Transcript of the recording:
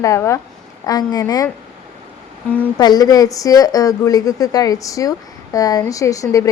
ഉണ്ടാവുക. അങ്ങനെ പല്ല് തേച്ച് ഗുളികയൊക്കെ കഴിച്ചു. അതിന് ശേഷം.